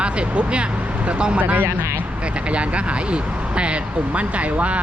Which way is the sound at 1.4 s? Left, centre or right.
Right.